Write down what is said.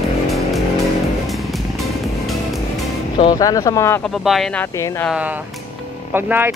So sana sa mga kababayan natin, pag nakita